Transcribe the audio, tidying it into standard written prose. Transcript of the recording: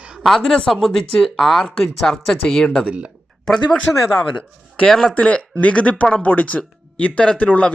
അതിനെ സംബന്ധിച്ച് ആർക്കും ചർച്ച ചെയ്യേണ്ടതില്ല. പ്രതിപക്ഷ നേതാവിന് കേരളത്തിലെ നികുതിപ്പണം പൊടിച്ച് ഇത്തരത്തിലുള്ള